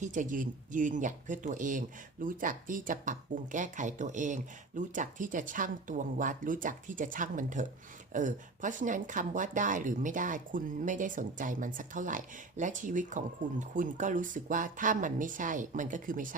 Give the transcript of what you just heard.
ที่จะยืนหยัดเพื่อตัวเอง รู้จักที่จะปรับปรุงแก้ไขตัวเอง รู้จักที่จะชั่งตวงวัด รู้จักที่จะช่างมันเถอะ เออ เพราะฉะนั้นคำว่าได้หรือไม่ได้ คุณไม่ได้สนใจมันสักเท่าไหร่ และชีวิตของคุณ คุณก็รู้สึกว่าถ้ามันไม่ใช่ มันก็คือไม่ใช่